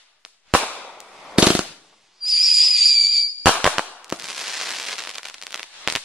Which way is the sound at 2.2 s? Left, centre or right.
Centre.